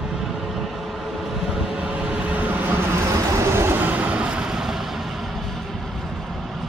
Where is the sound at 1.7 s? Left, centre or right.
Right.